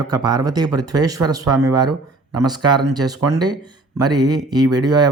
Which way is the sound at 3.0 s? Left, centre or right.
Centre.